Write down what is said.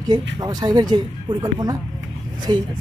বাবা সাহেবের যে পরিকল্পনা সেই।